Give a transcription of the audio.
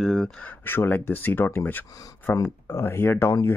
will show like this c.image. From here down you